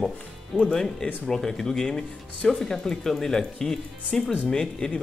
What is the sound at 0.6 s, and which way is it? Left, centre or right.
Speech, centre.